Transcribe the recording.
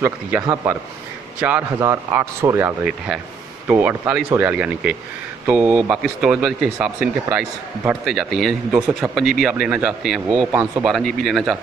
वक्त यहाँ पर 4800 रियाल रेट है, तो 4800 रियाल यानी कि। तो बाकी स्टोरेज के हिसाब से इनके प्राइस बढ़ते जाती हैं। 256 GB आप लेना चाहते हैं वो, 512 GB लेना चाहते।